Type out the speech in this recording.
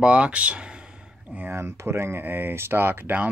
Box and putting a stock down.